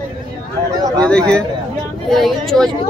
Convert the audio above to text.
ये देखिए। ये चोच।